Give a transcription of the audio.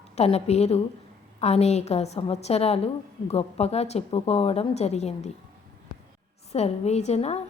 తన పేరు అనేక సంవత్సరాలు గొప్పగా చెప్పుకోవడం జరిగింది. సర్వే జనా.